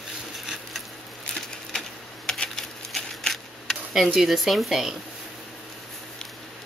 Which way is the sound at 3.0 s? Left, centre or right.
Centre.